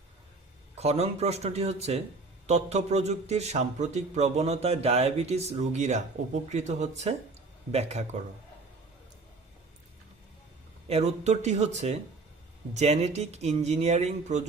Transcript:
খ নং প্রশ্নটি হচ্ছে, তথ্য প্রযুক্তির সাম্প্রতিক প্রবণতায় ডায়াবেটিস রোগীরা উপকৃত হচ্ছে, ব্যাখ্যা করো। এর উত্তরটি হচ্ছে, জেনেটিক ইঞ্জিনিয়ারিং।